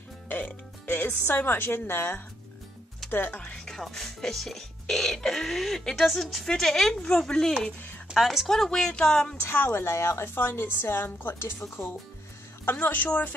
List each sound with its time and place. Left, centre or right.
0.8 s a woman's voice: left
3.4 s speech: centre
8.1 s speech: centre
9.5 s a woman's voice: left
12.7 s a woman's voice: left